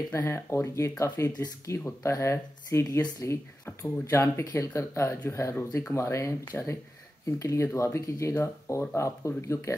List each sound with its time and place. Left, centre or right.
0.1 s speech: left
6.5 s speech: left
7.2 s speech: left